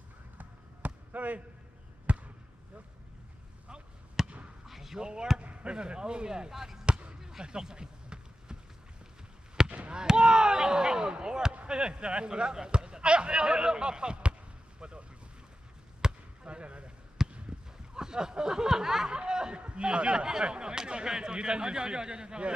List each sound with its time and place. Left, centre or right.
0.4 s basketball bounce: right
4.2 s basketball bounce: centre
4.9 s speech: right
6.5 s speech: centre
6.9 s basketball bounce: right
7.2 s run: right
9.7 s fireworks: right
9.9 s speech: right
14.8 s boat: right
16.0 s basketball bounce: right
16.4 s a sound: right
17.2 s basketball bounce: centre
17.9 s speech: right